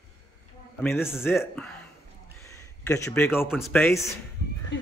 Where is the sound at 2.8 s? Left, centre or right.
Centre.